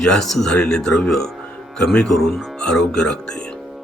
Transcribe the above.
जास्त झालेले द्रव्य कमी करून आरोग्य राखते.